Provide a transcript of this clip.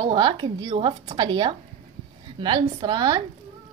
كنديروها في التقليه مع المصران.